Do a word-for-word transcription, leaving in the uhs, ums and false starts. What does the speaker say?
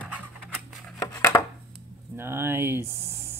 Nice.